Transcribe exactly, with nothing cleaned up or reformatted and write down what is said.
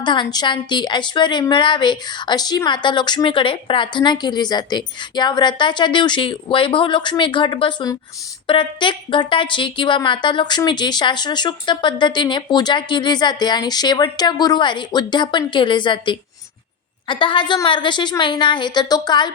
समाधान, शांती, ऐश्वर मिळावे अशी माता लक्ष्मीकडे प्रार्थना केली जाते. या व्रताच्या दिवशी वैभवलक्ष्मी घट बसून प्रत्येक घटाची किंवा माता लक्ष्मीची शास्त्रशुद्ध पद्धतीने पूजा केली जाते आणि शेवटच्या गुरुवारी उद्यापन केले जाते. आता हा जो मार्गशीर्ष महिना आहे तर तो काल.